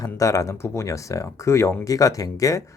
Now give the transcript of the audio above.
한다라는 부분이었어요. 그 연기가 된 게